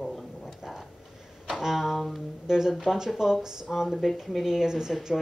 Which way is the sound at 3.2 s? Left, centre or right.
Centre.